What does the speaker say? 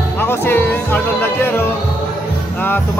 Ako si Arnold Lajero, na.